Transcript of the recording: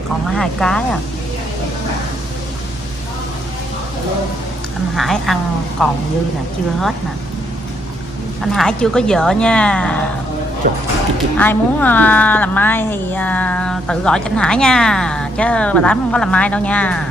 Còn có hai cái à. Anh Hải ăn còn dư nè, chưa hết nè. Anh Hải chưa có vợ nha. Ai muốn làm mai thì tự gọi cho anh Hải nha, chứ bà Tám không có làm mai đâu nha.